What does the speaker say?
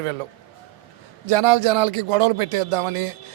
వీళ్ళు జనాలకి గొడవలు పెట్టేద్దామని.